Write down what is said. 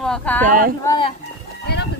ใช่ ว่าเลย